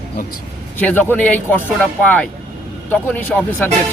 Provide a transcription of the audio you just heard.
আচ্ছা। সে যখন এই কষ্টটা পায় তখনই সে অফিসারদের।